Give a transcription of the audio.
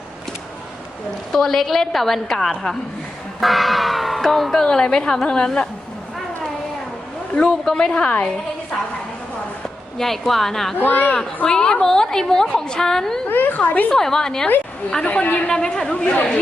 ตัวเล็กเล่นแต่แวนการ์ดค่ะ กล้องเกิ้งอะไรไม่ทำทั้งนั้นอะ รูปก็ไม่ถ่าย ใหญ่กว่าหนากว่าอุ้ยไอ้โมดไอ้โมดของฉัน เฮ้ยขอ เฮ้ยสวยว่ะอันเนี้ยอ่ะทุกคนยิ้มนะไม่ถ่ายรูปอยู่.